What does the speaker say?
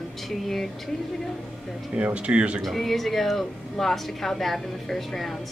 2 years ago? Yeah, it was 2 years ago. 2 years ago, lost to Cal Bab in the first round.